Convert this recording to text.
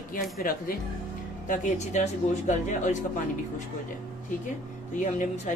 हल्की आंच पे रख दें ताकि अच्छी तरह से गोश्त गल जाए और इसका पानी भी खुश्क हो जाए। ठीक है, तो ये हमने मसाले।